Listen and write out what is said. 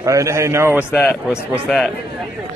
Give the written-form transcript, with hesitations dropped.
Hey, no, what's that? What's that?